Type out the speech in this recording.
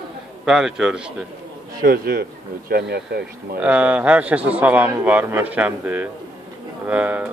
Bəli, görüşdü. Sözü cəmiyyətə, ictimaiyyətə. Hər kəsə salamı var, möhkəmdir və.